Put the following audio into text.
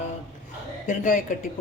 பெருங்காய கட்டி.